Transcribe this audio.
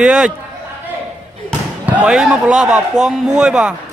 3មកប្រឡោះបាទពង1បាទ។